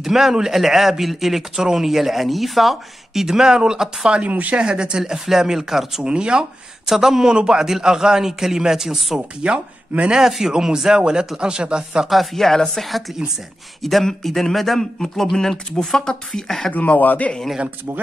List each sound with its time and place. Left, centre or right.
0.0 s speech: centre
3.3 s a man's voice: centre
4.2 s a woman's voice: right
4.6 s a man's voice: right; by 6.0 s centre
6.0 s speech: right
6.9 s a man's voice: centre
9.4 s speech: right
10.1 s a man's voice: centre
12.1 s speech: centre
14.0 s speech: centre
16.7 s speech: left